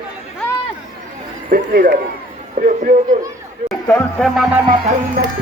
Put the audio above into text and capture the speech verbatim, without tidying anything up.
বিক্রি গাড়ি। প্রিয় প্রিয় চলছে মামা মাথায়।